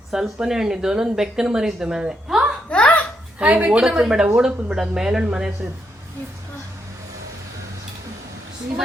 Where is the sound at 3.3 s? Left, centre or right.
Right.